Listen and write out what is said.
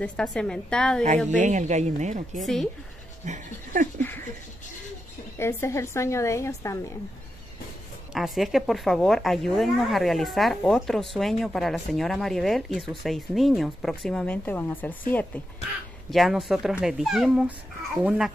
Está cementado. Y allí en el gallinero, ¿quieren? Sí. Ese es el sueño de ellos también. Así es que por favor ayúdennos a realizar otro sueño para la señora Maribel y sus 6 niños. Próximamente van a ser 7. Ya nosotros les dijimos una